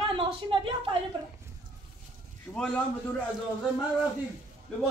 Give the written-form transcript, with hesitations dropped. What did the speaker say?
ماشین ما بیا تا اینو برم. شما الان بدون اجازه من رفتید.